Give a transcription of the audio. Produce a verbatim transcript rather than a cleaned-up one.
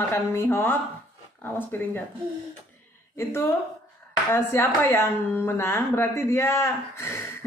Makan mie hot, awas piring jatuh. Itu eh, siapa yang menang berarti dia.